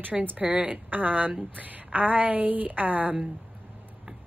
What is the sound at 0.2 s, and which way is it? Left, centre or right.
Speech, right.